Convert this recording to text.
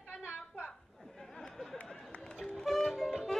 Kanakwa.